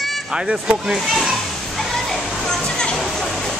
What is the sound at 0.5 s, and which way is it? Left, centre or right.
Speech, centre.